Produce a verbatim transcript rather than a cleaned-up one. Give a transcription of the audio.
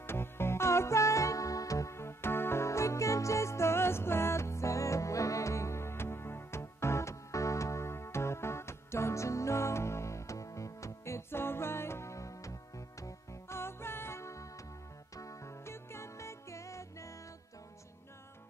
Alright, we can chase those clouds away. Don't you know it's alright? Alright, you can make it now, don't you know?